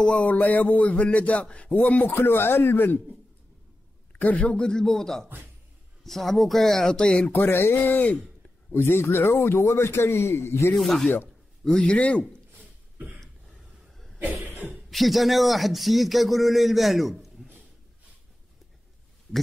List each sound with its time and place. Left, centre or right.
0.0 s a sound: left
1.8 s speech: left
2.2 s speech: left
4.1 s a man's voice: left
4.6 s speech: centre
7.3 s speech: left
8.7 s a man's voice: left
9.4 s a man's voice: left
10.7 s a man's voice: centre
11.6 s a man's voice: left
13.2 s a sound: centre
14.5 s a sound: right
14.9 s a man's voice: centre